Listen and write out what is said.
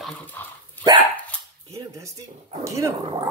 Get him, Dusty. Get him.